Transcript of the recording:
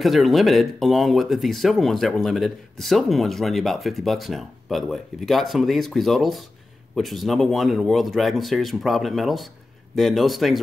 Because they're limited, along with the silver ones that were limited. The silver ones run you about $50 now, by the way. If you got some of these Quetzotls, which was number one in the World of Dragon series from Provident Metals, then those things